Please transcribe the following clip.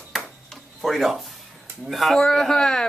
$40. Not bad.